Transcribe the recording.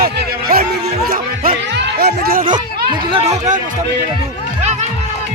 এই মিডিলে যা, এই মিডিলে ঢুক, মিডিলে ঢুক, এই মাস্টার মিডিলে ঢুক।